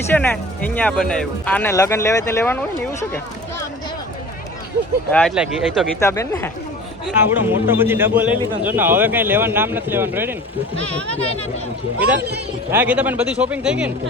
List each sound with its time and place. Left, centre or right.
0.1 s speech: centre
5.1 s speech: centre
7.0 s a man's voice: centre
11.1 s speech: centre
11.9 s speech: centre